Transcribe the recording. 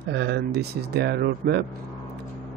And this is their roadmap.